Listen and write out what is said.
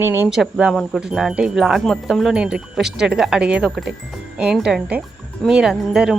నేనేం చెప్దాం అనుకుంటున్నా అంటే, ఈ వ్లాగ్ మొత్తంలో నేను రిక్వెస్టెడ్గా అడిగేది ఒకటి ఏంటంటే, మీరందరూ.